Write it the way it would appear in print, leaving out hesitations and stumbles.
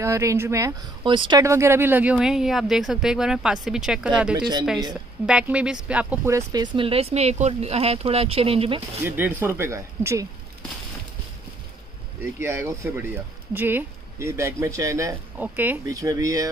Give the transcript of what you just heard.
Range में है और स्टड वगैरह भी लगे हुए हैं, ये आप देख सकते हैं। एक बार मैं पास से भी चेक करा देती हूँ। स्पेस बैक में भी आपको पूरा स्पेस मिल रहा है। इसमें एक और है थोड़ा अच्छे रेंज में। ये 150 रुपए का है जी। एक ही आएगा उससे बढ़िया जी। ये बैक में चैन है, ओके, बीच में भी है।